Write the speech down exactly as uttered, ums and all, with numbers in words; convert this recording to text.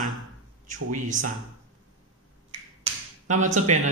除以三。那么这边呢？